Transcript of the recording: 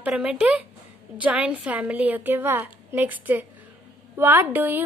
அப்புறமேட்டு joint family, ஓகேவா? Next, what do you